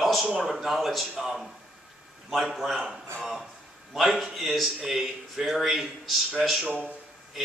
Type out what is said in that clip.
I also want to acknowledge Mike Brown. Mike is a very special